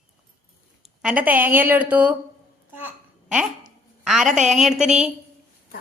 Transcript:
എന്റെ തേങ്ങയെല്ലാം എടുത്തു. ഏ, ആരാ തേങ്ങ എടുത്തിനി?